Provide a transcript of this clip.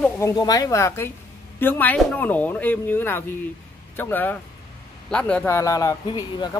Bộ vòng tua máy và cái tiếng máy nó nổ nó êm như thế nào thì trong đó lát nữa là quý vị và các.